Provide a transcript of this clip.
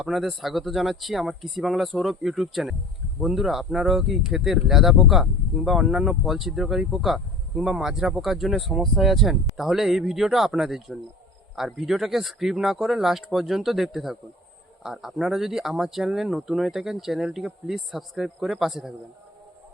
আপনাদের স্বাগত জানাচ্ছি আমার কৃষি বাংলা সৌরভ ইউটিউব চ্যানেল। বন্ধুরা, আপনারাও কি ক্ষেতের লেদা পোকা কিংবা অন্যান্য ফল ছিদ্রকারী পোকা কিংবা মাজরা পোকার জন্য সমস্যায় আছেন? তাহলে এই ভিডিওটা আপনাদের জন্য। আর ভিডিওটাকে স্কিপ না করে লাস্ট পর্যন্ত দেখতে থাকুন। আর আপনারা যদি আমার চ্যানেলে নতুন হয়ে থাকেন, চ্যানেলটিকে প্লিজ সাবস্ক্রাইব করে পাশে থাকবেন।